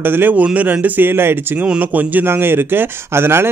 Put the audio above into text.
1-2 sale ஆயிடுச்சுங்க. இன்னும் கொஞ்சம் தாங்க இருக்குது. அதனால்.